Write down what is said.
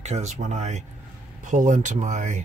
Because when I pull into my